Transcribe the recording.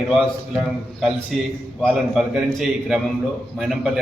నిర్వాసితులను కలిసి వాళ్ళని పలకరించే ఈ క్రమంలో మైనంపల్లి.